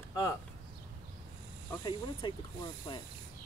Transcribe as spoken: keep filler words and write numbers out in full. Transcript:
Up. Okay, you wanna take the corn plant.